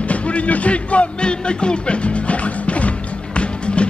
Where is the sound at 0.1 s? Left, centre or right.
Left.